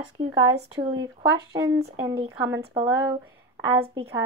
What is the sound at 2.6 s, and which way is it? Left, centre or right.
Speech, right.